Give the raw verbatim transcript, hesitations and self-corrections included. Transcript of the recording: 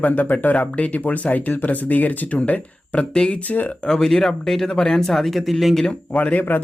ബന്ധപ്പെട്ട ഒരു അപ്ഡേറ്റ് ഇപ്പോൾ സൈറ്റിൽ പ്രസിദ്ധീകരിച്ചിട്ടുണ്ട്. പ്രത്യേകിച്ച് വലിയൊരു അപ്ഡേറ്റ് എന്ന് പറയാൻ സാധിക്കത്തില്ലെങ്കിലും വളരെ.